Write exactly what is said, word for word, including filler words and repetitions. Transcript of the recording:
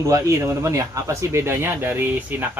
dua i teman-teman ya. Apa sih bedanya dari si Naka?